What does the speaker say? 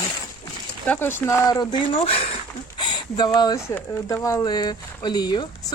Також на родину давали олію.